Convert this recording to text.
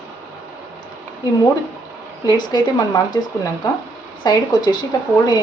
ఈ మూడు ప్లేట్స్కి అయితే మనం మార్క్ చేసుకున్నాక సైడ్కి వచ్చేసి ఇట్లా ఫోల్డ్.